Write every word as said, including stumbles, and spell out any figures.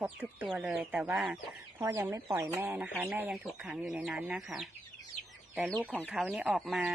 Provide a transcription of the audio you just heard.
ครบทุกตัวเลย แต่ว่าพ่อยังไม่ปล่อยแม่นะคะ แม่ยังถูกขังอยู่ในนั้นนะคะ แต่ลูกของเขานี่ออกมา